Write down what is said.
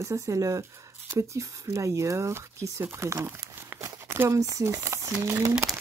Ça, c'est le petit flyer qui se présente comme ceci.